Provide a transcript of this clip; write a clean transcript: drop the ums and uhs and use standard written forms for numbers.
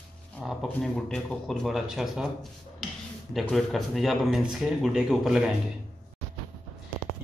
आप अपने गुड्डे को ख़ुद बड़ा अच्छा सा डेकोरेट कर सकते हैं। या अब हम इसके गुड्डे के ऊपर लगाएंगे।